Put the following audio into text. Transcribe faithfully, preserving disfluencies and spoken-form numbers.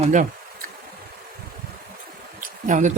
வந்து. நான் வந்து.